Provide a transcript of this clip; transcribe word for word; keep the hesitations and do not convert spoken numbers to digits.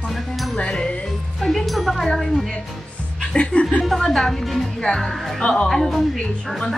Kuha na tayo ng lettuce. Pag ganito ba kalaki yung lettuce? Ito kadami din yung ilalagay. Oo. Ano bang ratio?